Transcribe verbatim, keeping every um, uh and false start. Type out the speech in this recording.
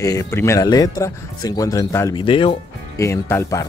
Eh, primera letra, se encuentra en tal video, en tal parte.